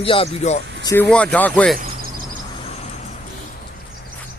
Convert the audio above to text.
ကြပြီးတော့ခြေဘွားဓာတ်ခွဲ။